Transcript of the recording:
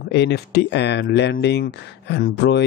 NFT and lending and